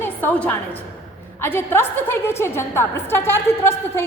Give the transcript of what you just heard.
સૌ જાણે છે. આજે ત્રસ્ત થઈ ગઈ છે જનતા, ભ્રષ્ટાચારથી ત્રસ્ત થઈ.